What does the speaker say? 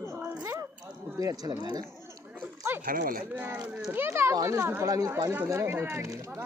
तो पेड़ अच्छा लग रहा है ना, हरा वाला। तो पानी इसमें पड़ा नहीं, पानी पड़ जाना और अच्छा लगेगा।